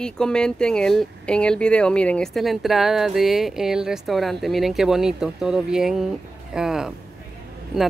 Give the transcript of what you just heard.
Y comenten en el video. Miren, esta es la entrada del restaurante. Miren qué bonito, todo bien.